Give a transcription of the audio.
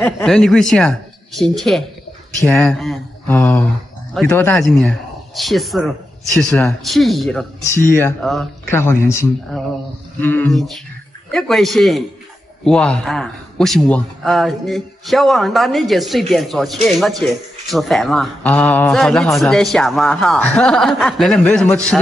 来，你贵姓啊？姓田。田。嗯。哦，你多大今年？ 70了。 70。 71了。 71。哦。看好年轻。哦。嗯。年轻。你贵姓？我啊。我姓王。啊，你小王，那你就随便坐起，我去做饭嘛。啊，好的好的。你吃得下嘛哈。来来，没有什么吃的。